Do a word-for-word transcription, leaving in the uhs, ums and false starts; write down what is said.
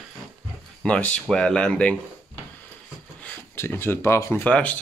Nice square landing. Take you into the bathroom first.